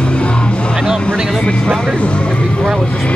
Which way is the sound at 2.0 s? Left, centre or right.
Left.